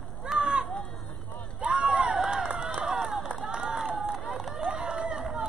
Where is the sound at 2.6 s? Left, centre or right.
Right.